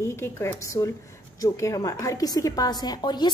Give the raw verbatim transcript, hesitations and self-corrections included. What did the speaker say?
एक एक कैप्सूल जो कि हम हर किसी के पास हैं और ये।